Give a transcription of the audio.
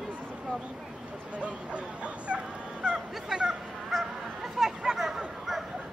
Is this a problem? That's what I need to do. This way. This way.